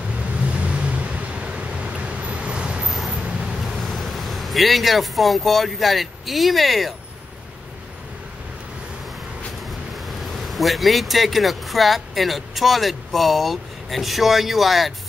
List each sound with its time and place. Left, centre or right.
0.5 s vehicle: right
3.1 s a sound: right
3.6 s speech: centre
9.7 s speech: centre